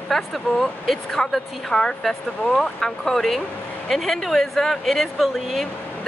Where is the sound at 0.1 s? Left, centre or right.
Centre.